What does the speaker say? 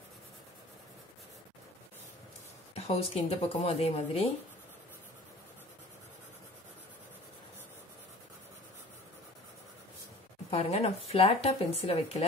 ஹவுஸ்க்கு இந்த பக்கமும் அதே மாதிரி. பாருங்க, நான் ஃப்ளாட்டாக பென்சிலை வைக்கல.